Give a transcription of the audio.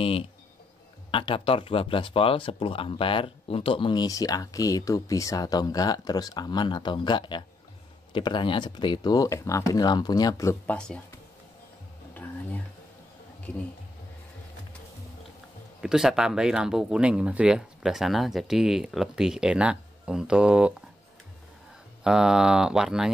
Adaptor 12 volt 10 ampere untuk mengisi aki itu bisa atau enggak, terus aman atau enggak ya. Jadi pertanyaan seperti itu. Maaf, ini lampunya belum pas ya penerangannya. Nah, gini. Itu saya tambahi lampu kuning Mas ya sebelah sana, jadi lebih enak untuk warnanya.